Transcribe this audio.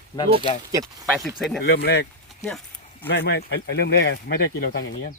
นั่นแหละจ้ะ 70-80 เซนเนี่ย เริ่มแรก เนี่ย ไม่ไอ้เริ่มแรกอะไม่ได้กินเราทำอย่างนี้